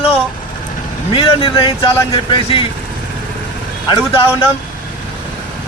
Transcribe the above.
మీరే నిర్ణయించాలని చెప్పేసి అడుగుతా ఉన్నాం.